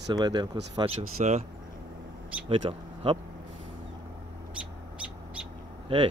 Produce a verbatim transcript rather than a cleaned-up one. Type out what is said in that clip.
Să vedem cum să facem să... Uite-l, hop. Ei.